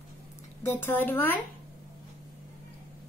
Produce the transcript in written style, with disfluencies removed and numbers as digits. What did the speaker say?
The third one.